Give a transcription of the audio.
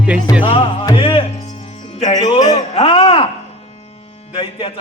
हा, आहे. दैत्य हा. दैत्याचा.